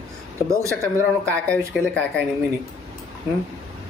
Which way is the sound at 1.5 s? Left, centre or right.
Centre.